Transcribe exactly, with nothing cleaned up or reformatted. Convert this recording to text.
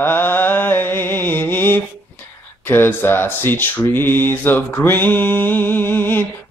'Cause I see trees of green.